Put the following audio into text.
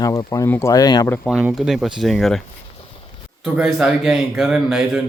આપણે પાણી મૂકવા આવ્યા, આપણે પાણી મૂકી દઈએ, પછી જઈએ ઘરે. તો ગાઈસ, આવી ગયા અહીં ઘરે, નાહી ધોઈને.